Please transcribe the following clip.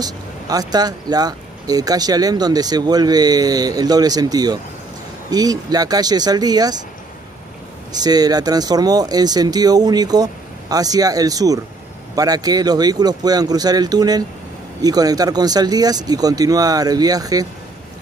Hasta la calle Alem, donde se vuelve el doble sentido. Y la calle Saldías se la transformó en sentido único hacia el sur, para que los vehículos puedan cruzar el túnel y conectar con Saldías y continuar el viaje.